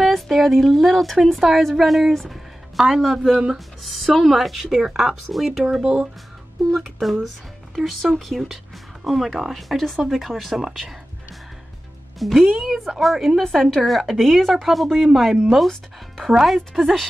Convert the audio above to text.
They are the little Twinstarz runners. I love them so much. They are absolutely adorable. Look at those. They're so cute. Oh my gosh, I just love the color so much. These are in the center. These are probably my most prized possession.